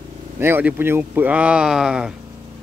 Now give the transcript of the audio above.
Tengok dia punya rupa. Ah.